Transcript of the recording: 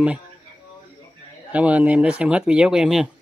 Cảm ơn anh em đã xem hết video của em ha.